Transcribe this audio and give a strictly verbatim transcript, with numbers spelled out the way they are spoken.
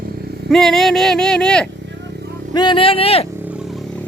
นี่นี่นี่นี่นี่ นี่นี่นี่